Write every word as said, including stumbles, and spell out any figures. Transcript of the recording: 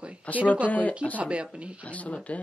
কেনেকুৱাকৈ কি ভাবে আপুনি সেইখিনি সময়ত? আচলতে।